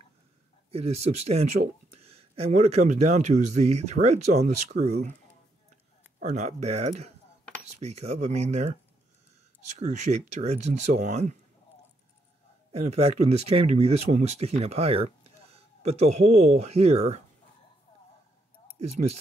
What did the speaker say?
It is substantial. And what it comes down to is the threads on the screw are not bad to speak of. I mean, they're screw-shaped threads and so on. And in fact, when this came to me, this one was sticking up higher. But the hole here is